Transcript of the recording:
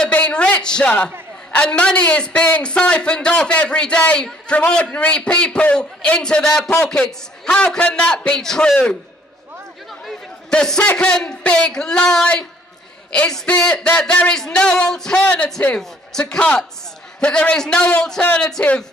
Been richer, and money is being siphoned off every day from ordinary people into their pockets. How can that be true? The second big lie is that there is no alternative to cuts, that there is no alternative.